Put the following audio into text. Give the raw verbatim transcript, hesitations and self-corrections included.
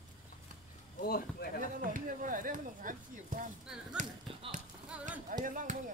โอ้ยเมื่อย เฮ็ดอร่อยเฮ็ดบ่ได้เด้มันต้องหาขีบก่อน เอาเฮ็ดล่องมึง.